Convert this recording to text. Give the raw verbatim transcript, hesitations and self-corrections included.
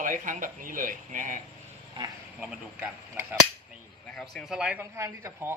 ไลด์ค้างแบบนี้เลยนะฮะ อ่ะเรามาดูกันนะครับนี่นะครับเสียงสไลด์ค่อนข้างที่จะเพราะ